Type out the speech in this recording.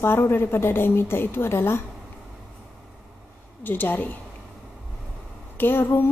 Separuh daripada diameter itu adalah jejari. Okey,